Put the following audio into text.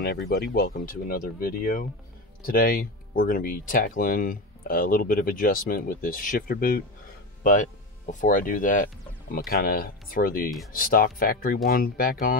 Everybody, welcome to another video. Today we're going to be tackling a little bit of adjustment with this shifter boot, but before I do that, I'm gonna kind of throw the stock factory one back on.